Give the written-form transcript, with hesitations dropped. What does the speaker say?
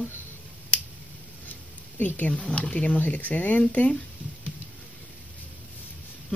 Y que retiremos el excedente.